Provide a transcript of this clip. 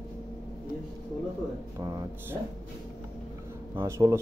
ये 1600 है। 5, हाँ 16।